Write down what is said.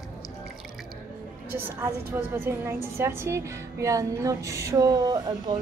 Just as it was bought in 1930, we are not sure about.